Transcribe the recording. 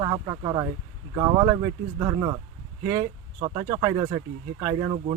हा प्रकार आहे. गावाला वेठीस धरणं हे स्वतःच्या फायद्यासाठी हे कायद्यानं गुन्हा.